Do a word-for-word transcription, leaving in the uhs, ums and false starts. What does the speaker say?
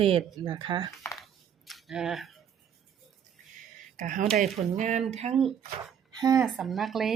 ษนะคะ อ่า ก็เฮาได้ผลงานทั้ง ห้าสำนักแล้ว